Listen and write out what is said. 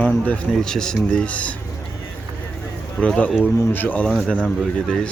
An Defne ilçesindeyiz. Burada Uğur Mumcu alanı denen bölgedeyiz.